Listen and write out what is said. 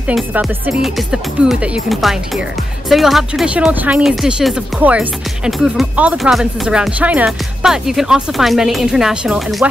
Things about the city is the food that you can find here. So you'll have traditional Chinese dishes, of course, and food from all the provinces around China, but you can also find many international and